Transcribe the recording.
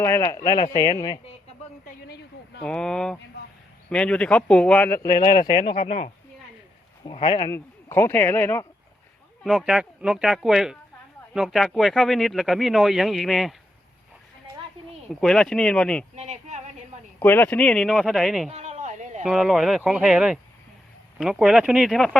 รายละแสนไหม เด็กกระเบิ้งจะอยู่ใน YouTube เนาะ อ๋อ แม่นบ่ แมนอยู่ที่เขาปลูกว่าไร่ละแสนเนาะครับเนาะ นี่ล่ะนี่ หายอันของแท้เลยเนาะนอกจากกล้วย นอกจากกล้วยข้าวเวนิสแล้วก็มีนออีหยังอีกแน่ อันไหนว่าที่นี่ กล้วยราชินีบ่นี่ ในเครือมันเห็นบ่นี่ กล้วยราชินีนี่นอเท่าใดนี่ นอละร้อยเลยแหละ นอละร้อยเลยของแท้เลยเนาะกล้วยราชินีที่